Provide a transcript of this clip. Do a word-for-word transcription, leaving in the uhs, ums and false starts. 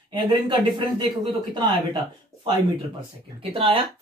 अगर इनका डिफरेंस देखोगे तो कितना आया बेटा, फाइव मीटर पर सेकेंड। कितना आया?